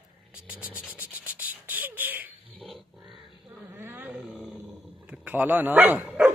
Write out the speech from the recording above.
तो खा ला ना।